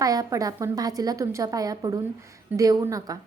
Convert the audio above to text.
पाया पडा, पण भाचीला तुमच्या पाया पडून देऊ नका.